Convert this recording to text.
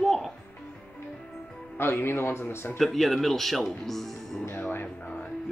Wall. Oh, you mean the ones in the center? Yeah, the middle shelves. No, I have not.